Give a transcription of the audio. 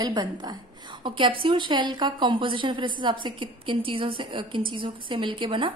बनता है। और कैप्सूल शेल का कंपोजिशन फिर इस हिसाब से किन चीजों से मिलके बना?